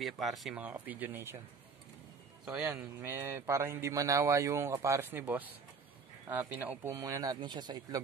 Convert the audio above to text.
PFRC mga ka-Pigeon Nation. So ayan, para hindi manawa yung kapares ni boss, pinaupo muna natin siya sa itlog.